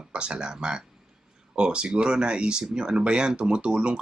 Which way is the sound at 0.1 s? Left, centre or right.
Right.